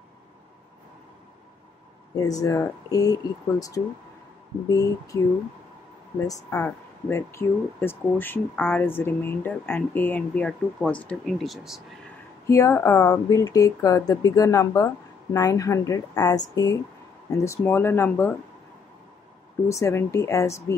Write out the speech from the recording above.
is A equals to BQ plus R, where Q is quotient, R is the remainder, and A and B are two positive integers. Here we'll take the bigger number 900 as A and the smaller number 270 as B.